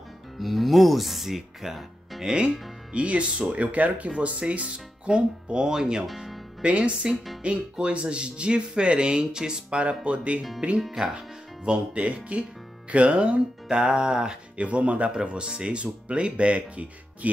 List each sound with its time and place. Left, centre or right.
0.4 s speech: centre
2.9 s speech: right
6.0 s speech: centre
6.6 s speech: right
9.8 s speech: right
14.6 s speech: right